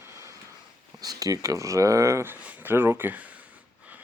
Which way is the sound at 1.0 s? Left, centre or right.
Right.